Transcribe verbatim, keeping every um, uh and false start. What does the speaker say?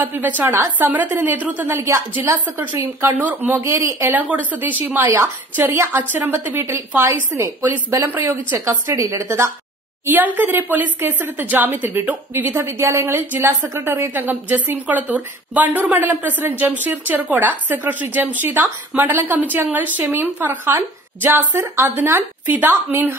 വളപ്പിൽ വെച്ചാണ് സമരത്തിന് നേതൃത്വം നൽകിയ ജില്ലാ സെക്രട്ടറിയും കണ്ണൂർ മൊകേരി എലാങ്കോട് സ്വദേശിയുമായ ചെറിയ അച്ചനമ്പത്ത് വീട്ടിൽ ഫായിസിനെ പോലീസ് ബലം പ്രയോഗിച്ച് കസ്റ്റഡിയിലെടുത്തത്. ഇയാൾക്കെതിരെ പോലീസ് കേസെടുത്ത് ജാമ്യത്തിൽ വിട്ടു. വിവിധ വിദ്യാലയങ്ങളിൽ ജില്ലാ സെക്രട്ടേറിയറ്റ് അംഗം ജസീം കൊളത്തൂർ, വണ്ടൂർ മണ്ഡലം പ്രസിഡന്റ് ജംഷീർ ചെറുകോട്, സെക്രട്ടറി ജംഷീദ, മണ്ഡലം കമ്മിറ്റി അംഗങ്ങൾ ഷമീം, ഫർഹാൻ, ജാസിർ, അദ്നാൻ, ഫിദ, മിൻഹ.